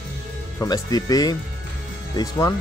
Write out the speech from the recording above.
from STP, this one.